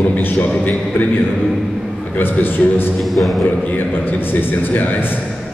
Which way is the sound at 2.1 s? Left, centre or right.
Left.